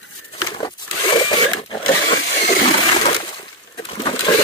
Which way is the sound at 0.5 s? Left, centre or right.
Centre.